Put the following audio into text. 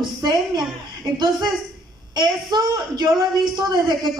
Leucemia. Entonces, eso yo lo he visto desde que